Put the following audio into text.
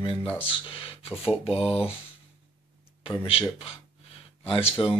That's for football, Premiership. Icefilm.